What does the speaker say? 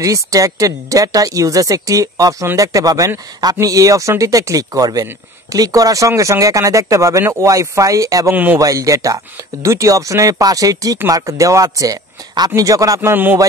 Restrict data uses একটি option দেখতে পাবেন, আপনি এই অপশনটিতে ক্লিক করবেন। ক্লিক করার সঙ্গে সঙ্গে এখানে দেখতে পাবেন ওয়াইফাই এবং মোবাইল ডেটা দুটি অপশনের পাশেই টিক মার্ক দেওয়া আছে। আপনি যখন আপনার মোবাইল